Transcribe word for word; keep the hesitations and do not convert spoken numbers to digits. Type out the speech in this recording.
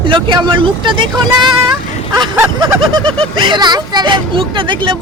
লোকে আমার মুখটা দেখো না, মুখটা দেখলে।